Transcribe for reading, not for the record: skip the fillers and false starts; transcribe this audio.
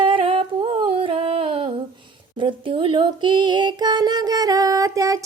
पूर. मृत्यूलोकी एक नगर.